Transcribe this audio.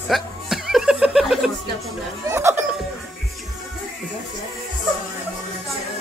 Step on that.